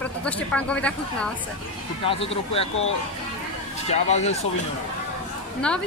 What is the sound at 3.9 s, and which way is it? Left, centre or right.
Speech, centre.